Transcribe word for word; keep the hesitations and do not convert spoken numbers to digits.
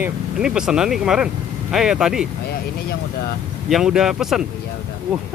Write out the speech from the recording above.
Ini pesanan nih kemarin. Eh tadi. Oh ya, ini yang udah. Yang udah pesen? Iya, udah. Wah.